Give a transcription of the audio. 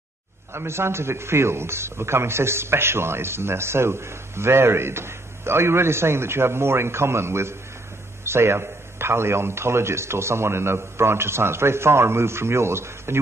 I mean, scientific fields are becoming so specialised and they're so varied. Are you really saying that you have more in common with, say, a paleontologist or someone in a branch of science very far removed from yours than you